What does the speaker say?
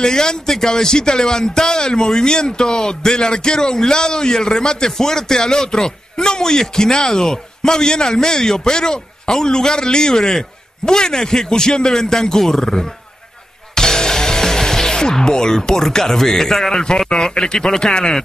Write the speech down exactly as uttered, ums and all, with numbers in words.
Elegante, cabecita levantada, el movimiento del arquero a un lado y el remate fuerte al otro. No muy esquinado, más bien al medio, pero a un lugar libre. Buena ejecución de Bentancur. Fútbol por Carve. Está ganando el fondo el equipo local.